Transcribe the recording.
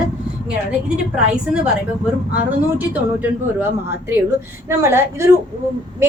ഇങ്ങനെയാണ്. ഇതിന്റെ പ്രൈസ് എന്ന് പറയുമ്പോൾ വെറും 699 രൂപ മാത്രമേ ഉള്ളൂ. നമ്മൾ ഇതൊരു